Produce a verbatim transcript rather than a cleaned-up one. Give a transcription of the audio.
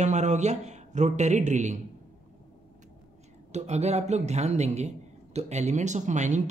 हमारा हो गया रोटरी ड्रिलिंग। तो अगर आप लोग ध्यान देंगे तो elements of mining.